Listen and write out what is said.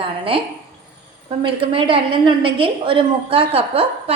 കാണണേ. അപ്പം milk made അല്ലെന്നുണ്ടെങ്കിൽ ഒരു 3/4 കപ്പ്.